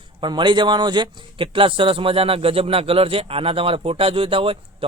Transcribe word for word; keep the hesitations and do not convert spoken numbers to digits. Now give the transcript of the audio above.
પણ મળી જવાનો છે. કેટલા સરસ મજાના ગજબના કલર છે. આના તમારે ફોટા જોઈતા હોય તો.